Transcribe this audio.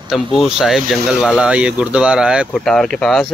तंबू साहिब जंगल वाला ये गुरुद्वारा है खुटार के पास।